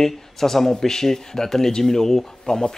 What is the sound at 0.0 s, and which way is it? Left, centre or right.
Speech, centre.